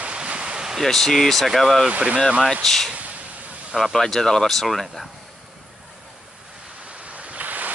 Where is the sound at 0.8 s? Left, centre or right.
Centre.